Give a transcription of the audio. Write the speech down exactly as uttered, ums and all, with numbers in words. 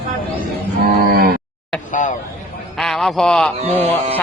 ครับ อ่ามาพอหมู่